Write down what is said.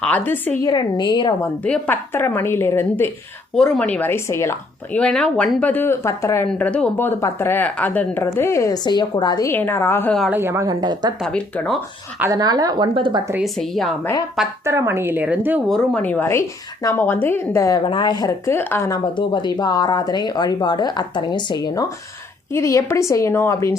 அது செய்கிற நேரம் வந்து 10:30 மணியிலிருந்து 1 மணி வரை செய்யலாம். ஏன்னா 9:10ன்றது 9:10 அதுன்றது செய்யக்கூடாது. ஏன்னா ராகுகால யமகண்டத்தை தவிர்க்கணும். அதனால் 9:10 செய்யாமல் 10:30 மணியிலிருந்து 1 மணி வரை நம்ம வந்து இந்த விநாயகருக்கு நம்ம தூபதீப ஆராதனை வழிபாடு அத்தனையும் செய்யணும். இது எப்படி செய்யணும் அப்படின்னு.